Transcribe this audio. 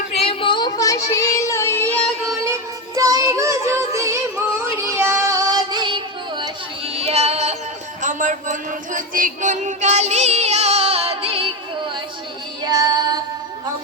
প্রেম ফাঁসি লইয়া গলে যাই গো যদি মরিয়া, দেখো আসিয়া আমার বন্ধু চিকন কালিয়া, দেখো আসিয়া।